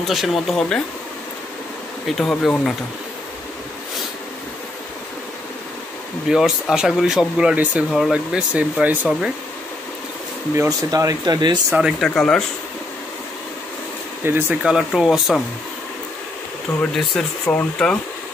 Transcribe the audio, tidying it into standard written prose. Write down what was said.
50-এর মতো হবে। এটা হবে ওড়নাটা। ভিউয়ার্স, আশা করি সবগুলো ড্রেসে ভালো লাগবে, সেম প্রাইস হবে। ভিউয়ার্স, এটা আরেকটা ড্রেস, আরেকটা কালার। এই ড্রেসের কালারটাও অসাম। এটা হবে ড্রেসের ফ্রন্টটা।